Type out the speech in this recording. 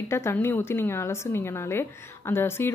லைட்டாக தண்ணி ஊற்றி நீங்கள் அலசுனீங்கனாலே அந்த சீடு.